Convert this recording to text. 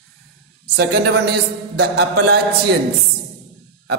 Second one is the Appalachians.